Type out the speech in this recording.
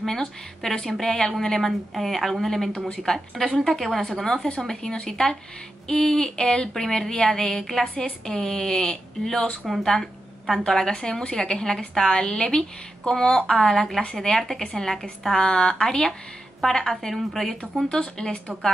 Menos, pero siempre hay algún elemento musical. Resulta que, bueno, se conocen, son vecinos y tal, y el primer día de clases los juntan tanto a la clase de música, que es en la que está Levi, como a la clase de arte, que es en la que está Aria, para hacer un proyecto juntos. Les toca